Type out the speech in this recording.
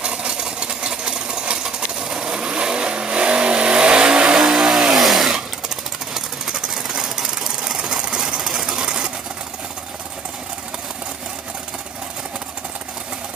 (no speech)